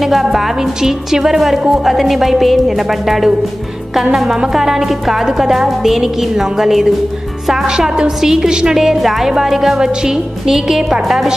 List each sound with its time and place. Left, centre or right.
0.0 s a woman's voice: centre; by 8.7 s right
8.7 s a woman's voice: centre